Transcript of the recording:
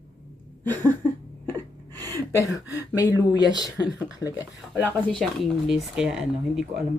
Pero may luya siya nakalagay. Wala kasi siyang English, kaya ano, hindi ko alam.